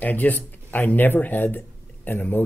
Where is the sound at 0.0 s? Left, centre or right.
Left.